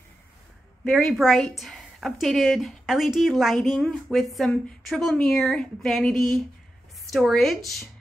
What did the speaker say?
Very bright, updated LED lighting with some triple mirror vanity storage.